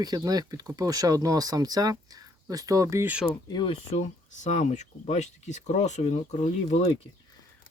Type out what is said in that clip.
Вихідних підкупив ще одного самця, ось того більшого, і ось цю самочку. Бачите, якісь кросові, ну, кролі великі.